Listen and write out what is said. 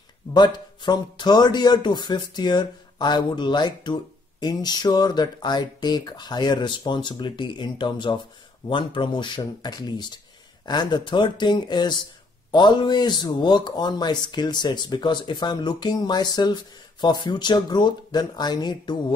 But from third year to fifth year, I would like to ensure that I take higher responsibility in terms of one promotion at least. And the third thing is always work on my skill sets, because if I'm looking myself for future growth, then I need to